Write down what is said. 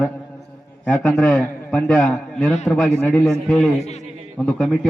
ಯಾಕಂದ್ರೆ ಪಂದ್ಯ ನಿರಂತರವಾಗಿ ನಡೀಲಿ ಅಂತ ಹೇಳಿ ಒಂದು ಕಮಿಟಿ.